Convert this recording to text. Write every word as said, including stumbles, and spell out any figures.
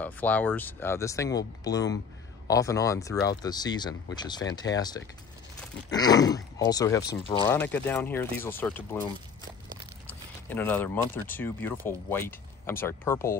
Uh, flowers. Uh, this thing will bloom off and on throughout the season, which is fantastic. Also have some Veronica down here. These will start to bloom in another month or two. Beautiful white, I'm sorry, purple.